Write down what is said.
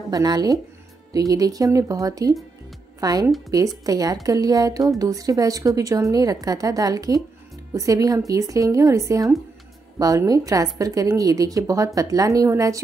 बना लें। तो ये देखिए हमने बहुत ही फाइन पेस्ट तैयार कर लिया है। तो दूसरे बैच को भी जो हमने रखा था दाल की, उसे भी हम पीस लेंगे और इसे हम बाउल में ट्रांसफ़र करेंगे। ये देखिए बहुत पतला नहीं होना चाहिए।